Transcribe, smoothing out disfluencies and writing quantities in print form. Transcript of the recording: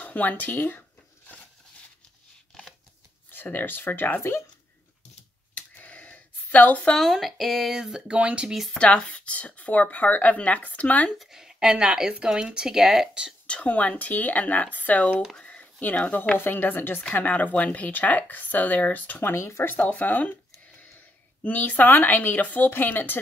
20. So there's for Jazzy. Cell phone is going to be stuffed for part of next month, and that is going to get 20, and that's so, you know, the whole thing doesn't just come out of one paycheck. So there's 20 for cell phone. Nissan, I made a full payment to